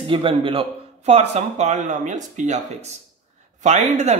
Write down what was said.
Given below for some polynomials p of x. Find the